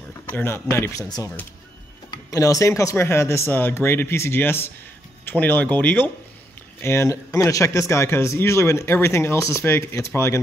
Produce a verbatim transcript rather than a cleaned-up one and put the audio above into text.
Or not ninety percent silver. And now the same customer had this uh, graded P C G S twenty dollar Gold Eagle. And I'm gonna check this guy 'cause usually when everything else is fake, it's probably gonna